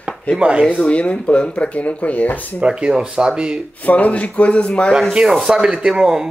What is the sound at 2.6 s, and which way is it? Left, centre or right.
Speech, centre.